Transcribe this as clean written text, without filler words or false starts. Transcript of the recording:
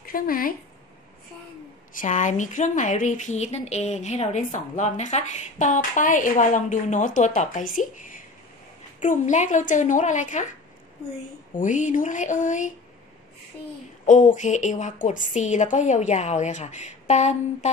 เครื่องหมาย ใช่ มีเครื่องหมาย repeat นั่นเองให้เราเล่นสองรอบนะคะ ต่อไปเอวาลองดูโน้ตตัวต่อไปสิ กลุ่มแรกเราเจอโน้ตอะไรคะ อุ้ยโน้ตอะไรเอ่ย C โอเค เอวากด C แล้วก็ยาวๆเลยค่ะปัมป